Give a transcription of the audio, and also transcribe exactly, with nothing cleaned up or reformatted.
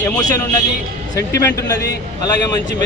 Emotion ఉన్నది, sentiment ఉన్నది, అలాగే మంచి.